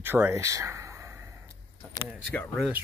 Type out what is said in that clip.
Trash. It's got rust.